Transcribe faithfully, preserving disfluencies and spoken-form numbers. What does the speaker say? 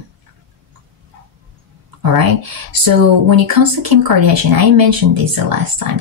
All right. So when it comes to Kim Kardashian, I mentioned this the last time.